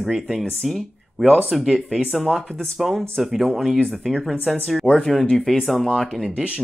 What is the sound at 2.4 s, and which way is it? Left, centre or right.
Speech, centre.